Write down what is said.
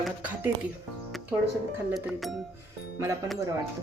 खाते ती. थोडंसं खाल्लं तरी पण मला पण बरं वाटतं.